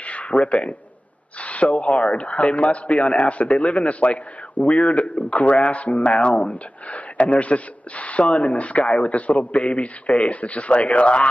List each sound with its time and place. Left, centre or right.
0.0 s speech: left